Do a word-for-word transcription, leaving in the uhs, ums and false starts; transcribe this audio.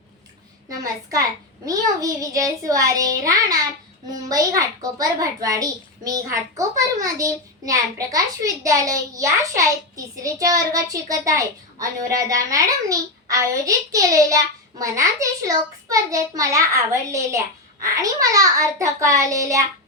नमस्कार, मी ओवी विजय सुवारे, राहणार मुंबई, घाटकोपर भटवाडी. मी घाटकोपरमधील ज्ञानप्रकाश विद्यालय या शाळेत तिसरीच्या वर्गात शिकत आहे. अनुराधा मॅडमनी आयोजित केलेल्या मनाचे श्लोक स्पर्धेत मला आवडलेल्या आणि मला अर्थ कळालेल्या.